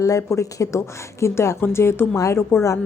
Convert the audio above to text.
পাল্লায় পড়ে খেত, কিন্তু এখন যেহেতু মায়ের ওপর রান্না।